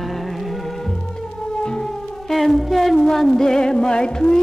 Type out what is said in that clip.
And then one day my dream.